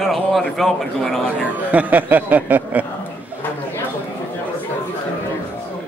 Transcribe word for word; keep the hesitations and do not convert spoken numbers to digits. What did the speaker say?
Not a whole lot of development going on here.